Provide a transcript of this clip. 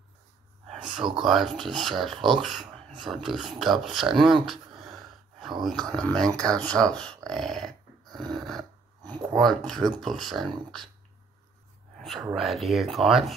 So guys, this is how it looks. So this double sandwich. So we're gonna make ourselves a quadruple sandwich. So right here guys.